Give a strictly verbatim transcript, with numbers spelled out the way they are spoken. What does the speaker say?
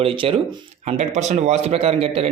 ఇచ్చారు. Hundred percent వాస్తు ప్రకారం కట్టారు.